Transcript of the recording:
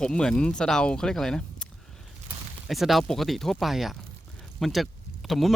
ผมเหมือนสะเดาเขาเรียกอะไรนะ ไอ้สะเดาปกติทั่วไปอ่ะ มันจะสมมุติ